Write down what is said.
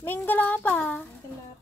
မင်္ဂလာပါ။